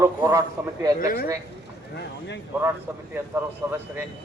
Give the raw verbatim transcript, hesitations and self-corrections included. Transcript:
ತಾಲೂಕು ಹೋರಾಟ ಸಮಿತಿ ಅಧ್ಯಕ್ಷರೇ, ಹೋರಾಟ ಸಮಿತಿಯ ಸರ್ವ ಸದಸ್ಯರೇ.